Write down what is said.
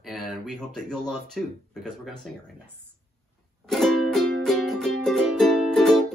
And we hope that you'll love too, because we're going to sing it right now. Yes.